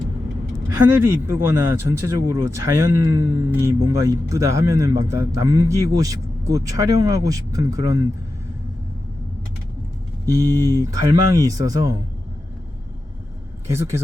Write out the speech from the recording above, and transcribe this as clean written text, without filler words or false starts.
하늘이 이쁘거나 전체적으로 자연이 뭔가 이쁘다 하면은 막 남기고 싶고 촬영하고 싶은 그런 이 갈망이 있어서 계속해서.